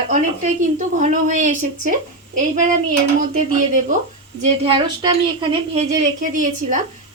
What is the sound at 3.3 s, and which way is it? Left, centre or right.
A woman's voice, right.